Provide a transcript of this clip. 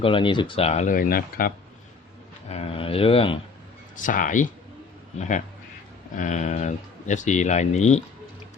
กรณีศึกษาเลยนะครับ เรื่อง สาย นะครับFC รายนี้